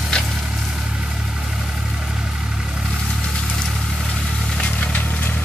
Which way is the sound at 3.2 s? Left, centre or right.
Centre.